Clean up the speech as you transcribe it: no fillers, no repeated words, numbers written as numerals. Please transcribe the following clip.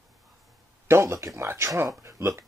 Don't look at my Trump. Look